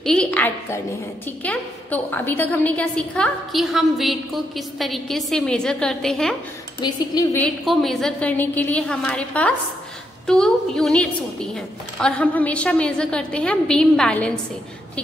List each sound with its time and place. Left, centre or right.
0.0 s a sound: centre
1.2 s a woman's voice: centre
6.8 s a woman's voice: centre
7.3 s a woman's voice: centre